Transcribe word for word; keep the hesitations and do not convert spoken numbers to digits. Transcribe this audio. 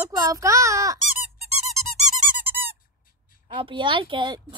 Look what I've got. I hope you like it.